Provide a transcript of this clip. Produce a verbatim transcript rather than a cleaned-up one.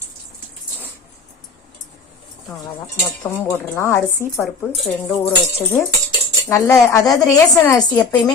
அவ்வளோதான், மொத்தமும் போட்டுடலாம். அரிசி பருப்பு ரெண்டும் ஊற வச்சது நல்ல, அதாவது ரேஷன் அரிசி எப்பயுமே.